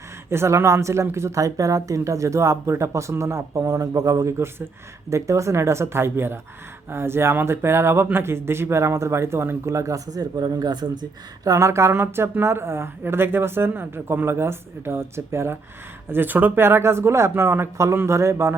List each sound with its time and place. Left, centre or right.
0.3 s a woman's voice: right
11.4 s a woman's voice: right